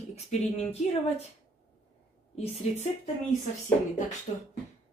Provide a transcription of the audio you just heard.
Экспериментировать и с рецептами, и со всеми. Так что.